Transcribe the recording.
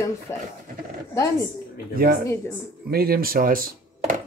Size. Да, Yeah. Medium. Medium size.